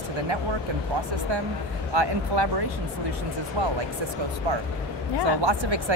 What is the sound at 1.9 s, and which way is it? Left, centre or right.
Speech, right.